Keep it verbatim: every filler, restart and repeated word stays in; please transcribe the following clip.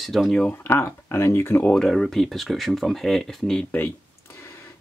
On your app, and then you can order a repeat prescription from here if need be.